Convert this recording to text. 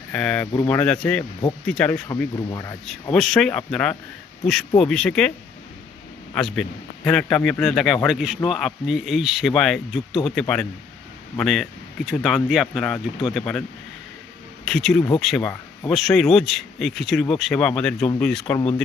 গুরু মহারাজ আছে, ভক্তিচারু স্বামী গুরু মহারাজ। অবশ্যই আপনারা পুষ্প অভিষেকে আসবেন। এখানে একটা আমি আপনাদের দেখাই হরে কৃষ্ণ, আপনি এই সেবায় যুক্ত হতে পারেন, মানে কিছু দান দিয়ে আপনারা যুক্ত হতে পারেন। খিচুড়ি ভোগ সেবা, অবশ্যই রোজ এই খিচুড়ি ভোগ সেবা আমাদের জমডুর ইস্কন মন্দির।